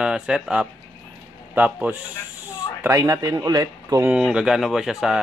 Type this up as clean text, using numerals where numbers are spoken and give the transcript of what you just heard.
Setup. Tapos try natin ulit kung gagana ba siya sa